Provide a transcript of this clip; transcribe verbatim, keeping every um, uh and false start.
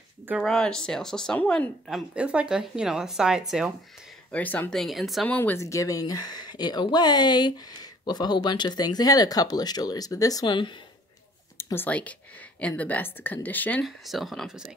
Garage sale. So someone, um, it's like a, you know, a side sale or something, and someone was giving it away with a whole bunch of things. They had a couple of strollers, but this one was like in the best condition. So hold on for a second.